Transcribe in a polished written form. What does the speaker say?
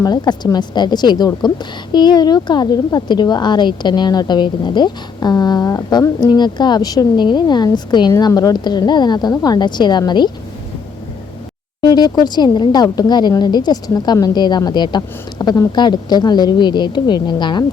നമ്മൾ കസ്റ്റമൈസ്ഡ് ആയിട്ട് ചെയ്ത് കൊടുക്കും. ഈ ഒരു കാർഡിനും 10 രൂപ ആ റേറ്റ് തന്നെയാണ് കേട്ടോ വരുന്നത്. അപ്പം നിങ്ങൾക്ക് ആവശ്യമുണ്ടെങ്കിൽ ഞാൻ സ്ക്രീനിൽ നമ്പർ കൊടുത്തിട്ടുണ്ട്, അതിനകത്തൊന്ന് കോൺടാക്ട് ചെയ്താൽ മതി. വീഡിയോയെക്കുറിച്ച് എന്തെങ്കിലും ഡൗട്ടും കാര്യങ്ങളുണ്ടെങ്കിൽ ജസ്റ്റ് ഒന്ന് കമൻറ്റ് ചെയ്താൽ മതി കേട്ടോ. അപ്പോൾ നമുക്ക് അടുത്ത നല്ലൊരു വീഡിയോ ആയിട്ട് വീണ്ടും കാണാം.